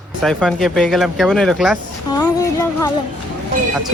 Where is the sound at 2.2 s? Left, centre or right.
Left.